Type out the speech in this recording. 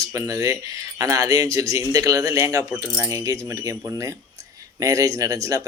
பண்ணது. ஆனால் அதையும் சொல்லிச்சு, இந்த கலர் தான் லேங்கா போட்டிருந்தாங்க என்கேஜ்மெண்ட்டுக்கு என் பொண்ணு மேரேஜ் நடந்துச்சுல. அப்போ.